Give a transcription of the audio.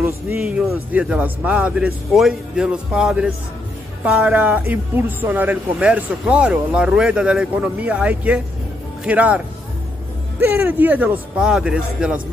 Los Niños, Día de las Madres, hoy de los Padres, para impulsionar el comercio. Claro, la rueda de la economía hay que girar. Pero el Día de los Padres, de las